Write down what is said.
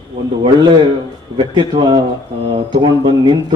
ಒಂದು ಒಳ್ಳೆ ವ್ಯಕ್ತಿತ್ವ ತಗೊಂಡು ಬಂದು ನಿಂತು.